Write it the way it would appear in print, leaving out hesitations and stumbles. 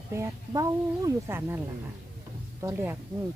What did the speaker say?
แปดเบ้าอยู่สารนั่นล่ะค่ะ ตอนแรก